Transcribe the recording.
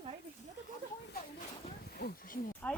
오, 조심해.